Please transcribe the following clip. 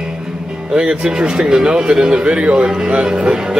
I think it's interesting to note that in the video it